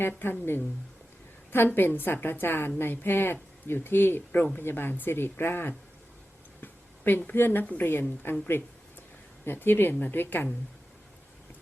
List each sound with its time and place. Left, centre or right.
0.2 s speech: left
6.6 s a sound: left
7.3 s a woman's voice: left